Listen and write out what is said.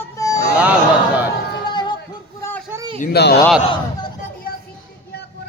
আল্লাহু আকবার। জিন্দাবাদ।